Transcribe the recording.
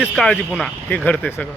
काळजी पुन्हा हे घडते सगळं.